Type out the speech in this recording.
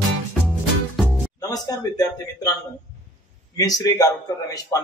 नमस्कार विद्यार्थी मित्रांनो, मी श्री गारुडकर रमेश.